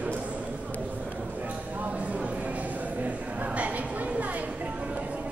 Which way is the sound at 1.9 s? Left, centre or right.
Right.